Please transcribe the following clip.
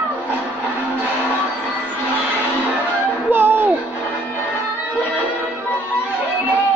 Wow!